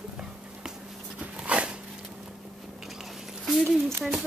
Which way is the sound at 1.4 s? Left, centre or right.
Right.